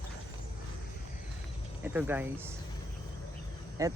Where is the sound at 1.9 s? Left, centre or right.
Centre.